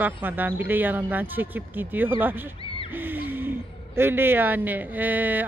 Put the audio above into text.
Bakmadan bile yanından çekip gidiyorlar. Öyle yani.